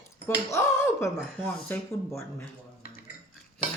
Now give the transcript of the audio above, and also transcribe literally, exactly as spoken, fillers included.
ผมโอ้เพิ่นว่าฮ้องใส่ฟุตบอลแหม.